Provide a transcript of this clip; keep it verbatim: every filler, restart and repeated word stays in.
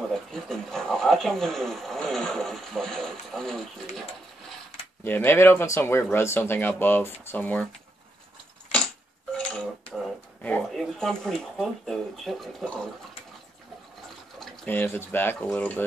With a piston. Actually, I'm gonna go. I'm gonna go see what this button does. I'm really curious. Yeah, maybe it opens some weird redstone thing above somewhere. Oh, alright. Here. Well, it was sound pretty close though. It, it could have. I mean, if it's back a little bit.